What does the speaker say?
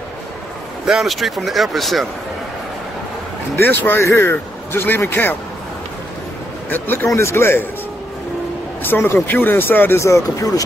Down the street from the Epicenter. And this right here, just leaving camp. And look on this glass. It's on the computer inside this computer.